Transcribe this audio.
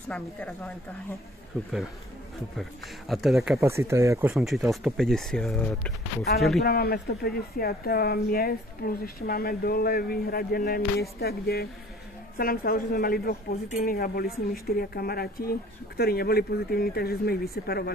S nami teraz momentálne. Super, super. A teda kapacita je, ako som čítal, 150 postelí? Áno, tu máme 150 miest, plus ešte máme dole vyhradené miesta, kde sa nám stalo, že sme mali dvoch pozitívnych a boli s nimi štyria kamaráti, ktorí neboli pozitívni, takže sme ich vyseparovali.